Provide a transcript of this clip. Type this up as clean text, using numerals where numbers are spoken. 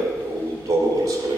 U dogovoru s kolegom.